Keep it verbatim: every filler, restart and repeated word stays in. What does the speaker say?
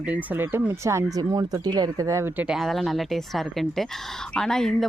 அப்படின்னு சொல்லிட்டு மிச்சம் அஞ்சு மூணு தொட்டியில் இருக்கிறத விட்டுட்டேன். அதெல்லாம் நல்லா டேஸ்ட்டாக இருக்குன்ட்டு. ஆனால் இந்த.